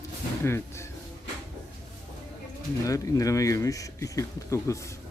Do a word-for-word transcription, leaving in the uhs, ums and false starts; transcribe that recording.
Evet. Bunlar indirime girmiş. iki kırk dokuz.